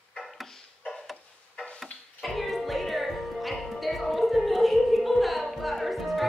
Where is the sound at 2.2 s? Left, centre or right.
Centre.